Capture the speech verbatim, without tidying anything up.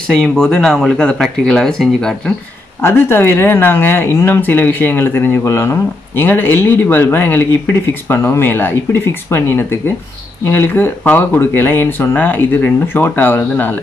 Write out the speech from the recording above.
செய்யும்போது நான் உங்களுக்கு அதை ப்ராக்டிக்கலாகவே செஞ்சு காட்டுறேன். அது தவிர நாங்கள் இன்னும் சில விஷயங்களை தெரிஞ்சு கொள்ளணும். எங்களோட எல்இடி பல்பை எங்களுக்கு இப்படி ஃபிக்ஸ் பண்ணவும் மேலா, இப்படி ஃபிக்ஸ் பண்ணினதுக்கு எங்களுக்கு பவர் கொடுக்கல. ஏன்னு சொன்னால் இது ரெண்டும் ஷார்ட் ஆகிறதுனால.